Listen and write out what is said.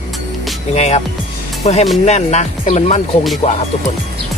ยังไงครับ เพื่อให้มันแน่นนะ ให้มันมั่นคงดีกว่าครับทุกคน